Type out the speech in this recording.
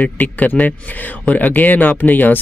टिक करना है और अगेन आपने यहाँ।